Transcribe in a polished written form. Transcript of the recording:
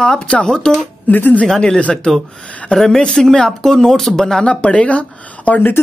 आप चाहो तो नितिन सिंघानिया ले सकते हो। रमेश सिंह में आपको नोट्स बनाना पड़ेगा और नितिन।